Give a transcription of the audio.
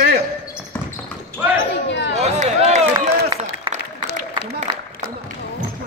C'est bien ça. Thomas, Thomas.